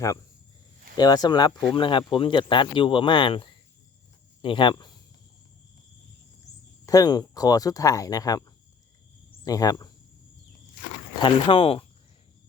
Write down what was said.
ครับ แต่ว่าสำหรับผมนะครับ ผมจะตัดอยู่ประมาณ นี่ครับ เทิงขอสุดท้ายนะครับ นี่ครับ คันเฮา